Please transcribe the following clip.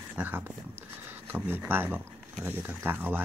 นะครับผม ก็มีป้ายบอกรายละเอียดต่างๆเอาไว้